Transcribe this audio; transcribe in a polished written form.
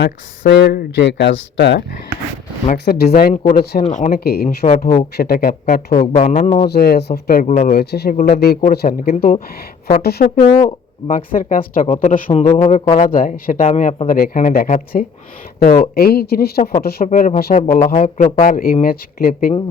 মাস্কের যে কাজটা, মাস্কের ডিজাইন করেছেন অনেকে, ইনশট হোক, সেটা ক্যাপকাট হোক বা অন্যান্য যে সফটওয়্যারগুলো রয়েছে সেগুলো দিয়ে করেছেন, কিন্তু ফটোশপেও মাস্কের কাজটা কতটা সুন্দরভাবে করা যায় সেটা আমি আপনাদের এখানে দেখাচ্ছি। তো এই জিনিসটা ফটোশপের ভাষায় বলা হয় proper image clipping.